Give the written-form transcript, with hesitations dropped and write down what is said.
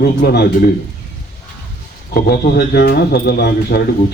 గ్రూప్లో నాకు తెలియదు. ఒక బొత్స సత్యనారాయణ, సజ్జల రామకృష్ణారెడ్డి.